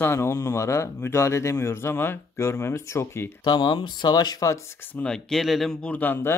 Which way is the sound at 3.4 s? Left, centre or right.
Left.